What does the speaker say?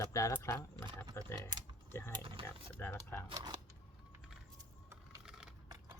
สัปดาห์ละครั้งนะครับแล้วแต่จะให้นะครับสัปดาห์ละครั้ง